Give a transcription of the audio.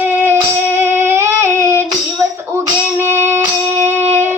દિવસ ઉગે ને.